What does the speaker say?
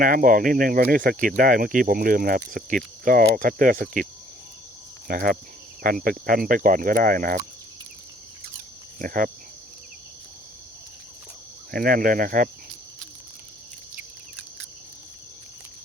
น้ำออกนิดนึงตรงนี้สะกิดได้เมื่อกี้ผมลืมนะครับสะกิดก็เอาคัตเตอร์สะกิด นะครับ พันไปก่อนก็ได้นะครับ ให้แน่นเลยนะครับ